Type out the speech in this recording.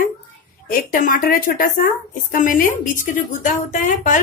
एक टमाटर है छोटा सा, इसका मैंने बीच का जो गुद्दा होता है पल्प।